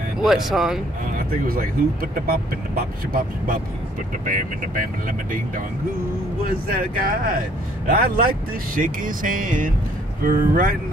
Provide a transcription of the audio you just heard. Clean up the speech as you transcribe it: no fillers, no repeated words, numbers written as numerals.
What song? I think it was like, who put the bop in the bop, bop, bop, who put the bam in the bam and the ding dong. Who was that guy? I'd like to shake his hand for writing.